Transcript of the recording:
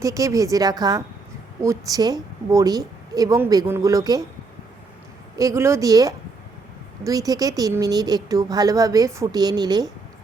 থেকে ভেজে রাখা উচ্ছে, বড়ি এবং বেগুনগুলোকে এগুলো দিয়ে 2 থেকে 3 মিনিট একটু ভালোভাবে ফুটিয়ে নিলে।